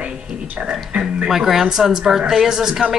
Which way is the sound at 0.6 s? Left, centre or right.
Centre.